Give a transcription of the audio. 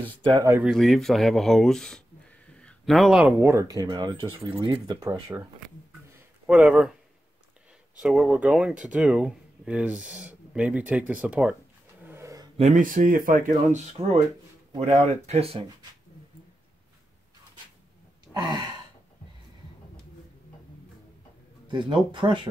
That I relieved. I have a hose. Not a lot of water came out. It just relieved the pressure. Whatever. So what we're going to do is maybe take this apart. Let me see if I can unscrew it without it pissing. There's no pressure.